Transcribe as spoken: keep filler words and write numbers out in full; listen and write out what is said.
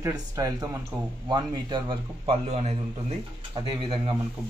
స్టైల్తో మనకు one metre వరకు పళ్ళు అనేది ఉంటుంది. అదే విధంగా మనకు.